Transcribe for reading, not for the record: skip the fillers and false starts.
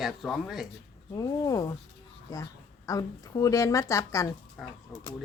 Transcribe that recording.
82เลย โอ้เดี๋ยวเอาคู่เด่นมาจับกัน ครับเอาคู่